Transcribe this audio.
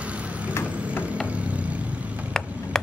(no speech)